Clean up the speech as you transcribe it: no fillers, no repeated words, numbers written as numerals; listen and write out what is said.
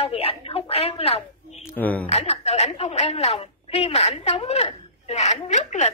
Vì ảnh không an lòng. Ảnh thật sự ảnh không an lòng. Khi mà ảnh sống á, là ảnh rất là.